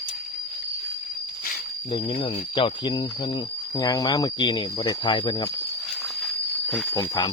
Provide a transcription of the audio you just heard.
ได้ยินนั่นเจ้าทินเพิ่นย่างมาเมื่อกี้นี่บ่ได้ทายเพิ่นครับ เพิ่นผมถาม